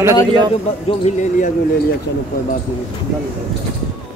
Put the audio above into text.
जो भी ले लिया, जो ले लिया, चलो कोई बात नहीं।